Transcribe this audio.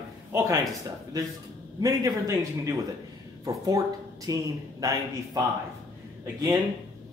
All kinds of stuff. There's many different things you can do with it for $14.95. Again,